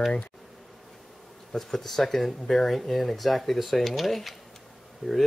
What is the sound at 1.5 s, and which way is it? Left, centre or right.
Speech, centre.